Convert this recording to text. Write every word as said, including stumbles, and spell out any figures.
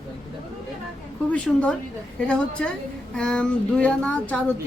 খুবই সুন্দর। এটা হচ্ছে দুই আনা চার।